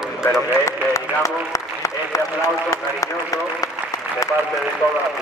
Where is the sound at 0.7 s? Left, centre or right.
Left.